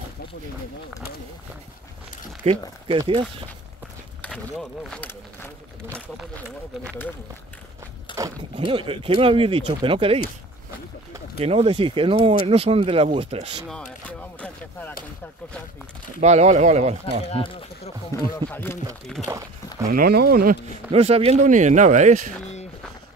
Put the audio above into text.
¿Qué? ¿Qué decías? Que no, que nos está poniendo malo, que no queremos. Coño, ¿qué me habéis dicho? Que no queréis. Que no decís, que no son de las vuestras. No, es que vamos a empezar a contar cosas y Vale. Vamos a quedar nosotros como los sabiondos, y no. No, no es sabiendo ni nada, es. Sí.